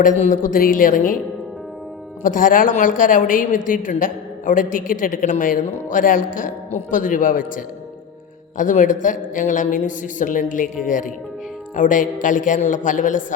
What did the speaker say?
അവിടെ നിന്ന് കുതിരയിലിറങ്ങി. അപ്പോൾ ധാരാളം ആൾക്കാർ അവിടെയും എത്തിയിട്ടുണ്ട്. അവിടെ ടിക്കറ്റ് എടുക്കണമായിരുന്നു. ഒരാൾക്ക് 30 രൂപ വെച്ച്. അതുമെടുത്ത് ഞങ്ങൾ ആ മിനി സ്വിറ്റ്സർലൻഡിലേക്ക് കയറി. അവിടെ കളിക്കാനുള്ള പല പല.